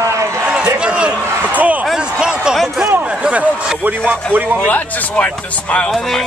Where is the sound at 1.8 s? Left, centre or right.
Centre.